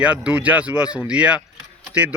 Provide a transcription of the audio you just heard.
آ، دوجا سوآ سوندی آ تے۔